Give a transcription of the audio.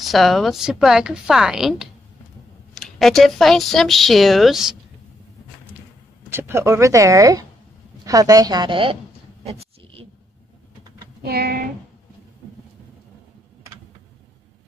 So let's see what I can find. I did find some shoes to put over there, how they had it. Let's see. Here.